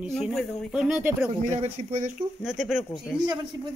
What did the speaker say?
No puedo, hija. Pues no te preocupes. Pues mira a ver si puedes tú. No te preocupes. Sí, mira a ver si puedes.